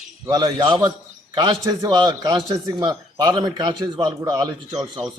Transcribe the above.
ఇవాళ యావత్ constituency, parliament constituency వాళ్ళు కూడా ఆలోచించవలసిన అవసరం.